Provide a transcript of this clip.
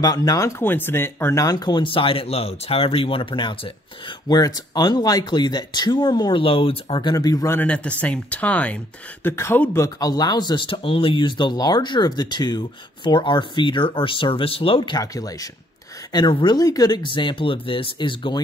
About non-coincident or non-coincident loads, however you want to pronounce it, where it's unlikely that two or more loads are going to be running at the same time, the codebook allows us to only use the larger of the two for our feeder or service load calculation. And a really good example of this is going